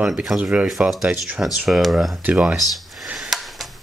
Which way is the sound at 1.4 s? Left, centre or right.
Centre.